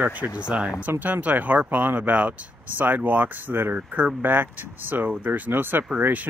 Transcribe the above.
Design. Sometimes I harp on about sidewalks that are curb backed, so there's no separation.